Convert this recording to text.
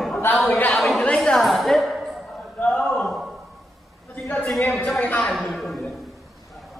Tao mình gạ mình từ nãy giờ chết. Đâu? Chính là chính em cho anh hai mình không.